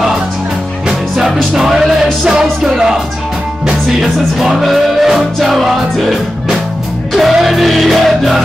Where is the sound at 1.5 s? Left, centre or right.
Centre.